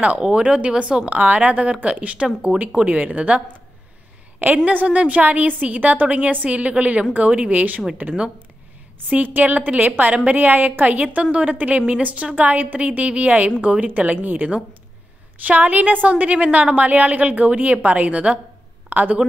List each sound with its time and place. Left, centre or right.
0.2 s speech: right
4.6 s a woman's voice: right
9.1 s a woman's voice: right